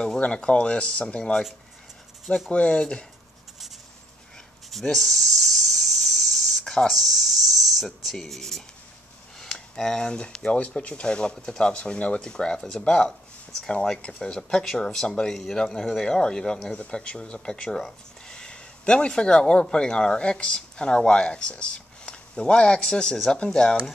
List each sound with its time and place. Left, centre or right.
0.2 s speech: left
2.5 s speech: left
4.9 s a sound: centre
6.9 s speech: centre